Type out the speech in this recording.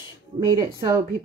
Made it so people